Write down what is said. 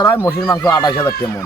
হয় মহিষের মাংস 28,000 টাকা মন।